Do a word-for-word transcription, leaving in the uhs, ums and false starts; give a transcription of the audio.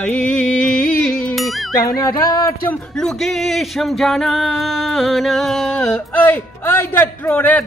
Tanaratum lugesham janana. Ay ay that red.